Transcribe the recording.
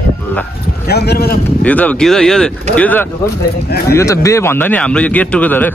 ल। यो त बे भन्दा नि हाम्रो यो गेट टुगेदर है।